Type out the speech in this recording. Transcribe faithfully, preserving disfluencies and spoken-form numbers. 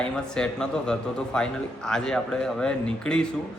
Time જ set નહોતો થતો, તો ફાઇનલી આજે આપણે હવે નીકળીશું.